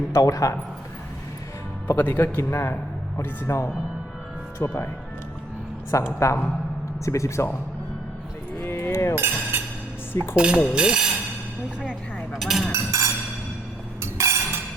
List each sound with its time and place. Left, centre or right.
0.1 s a man's voice: left
1.9 s a man's voice: left
4.6 s speech: left
6.1 s speech: left
8.5 s music: left
8.9 s clink: left
9.1 s clink: right
10.1 s dishes: left
10.3 s speech: centre
12.3 s speech: centre
12.7 s speech: right
14.0 s a sound: right